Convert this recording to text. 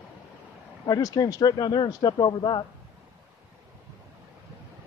I just came straight down there and stepped over that.